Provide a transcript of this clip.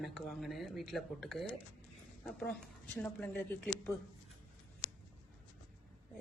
எனக்கு வாங்கினேன் வீட்டில் போட்டுக்க. அப்புறம் சின்ன பிள்ளைங்களுக்கு கிளிப்பு.